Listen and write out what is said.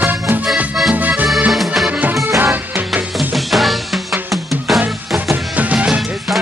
Esta.